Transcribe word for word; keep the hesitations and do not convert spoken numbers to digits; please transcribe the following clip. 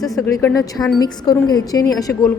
सगळीकडनं छान मिक्स करून घ्यायचे आणि असे गोल.